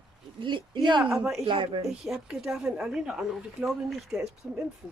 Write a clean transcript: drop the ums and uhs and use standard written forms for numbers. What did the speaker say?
Liegen Ja, aber ich hab gedacht, wenn Alino anruft, ich glaube nicht, der ist zum Impfen.